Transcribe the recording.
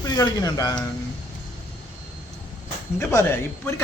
இப்படி കളിക്കണണ്ടാ? இங்க பாரு, இப்படி.